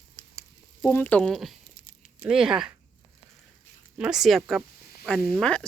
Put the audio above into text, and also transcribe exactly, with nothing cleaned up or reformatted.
ปุ่มตรง นี่ค่ะ มาเสียบกับอันมา